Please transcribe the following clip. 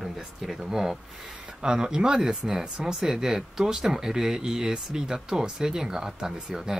るんですけれども、今までですね、そのせいでどうしても LAEA3 だと制限があったんですよね。